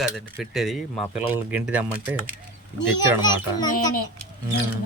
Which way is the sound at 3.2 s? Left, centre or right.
Centre.